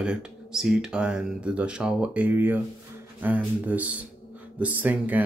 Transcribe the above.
Toilet seat and the shower area and the sink.